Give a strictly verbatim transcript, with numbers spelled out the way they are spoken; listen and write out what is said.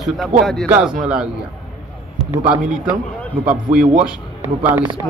Twòp gaz nan lari a. Nou pa militan, nou pa voye wòch, nou pa responsab.